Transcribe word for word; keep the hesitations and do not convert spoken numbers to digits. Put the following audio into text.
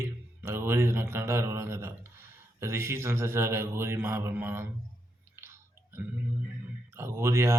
Aghori Kannada Rangada Rishi Santacharya Aghori Mahabrahmanand Aghoriya.